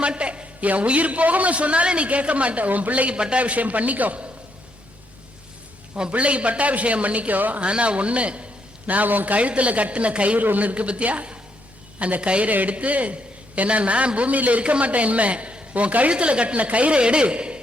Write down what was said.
மாட்டேன், என் உயிர் போகும்னு சொன்னாலே நீ கேட்க மாட்ட. உன் பிள்ளைக்கு பட்டாபிஷேகம் பண்ணிக்கோ, உன் பிள்ளைக்கு பட்டாபிஷேகம் பண்ணிக்கோ. ஆனா ஒண்ணு, நான் உன் கழுத்துல கட்டின கயிறு ஒண்ணு இருக்கு பத்தியா, அந்த கயிறை எடுத்து, ஏன்னா நான் பூமியில இருக்க மாட்டேன் இனிமே, உன் கழுத்துல கட்டின கயிறை எடு.